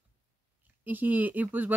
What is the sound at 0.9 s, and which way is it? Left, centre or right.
Speech, right.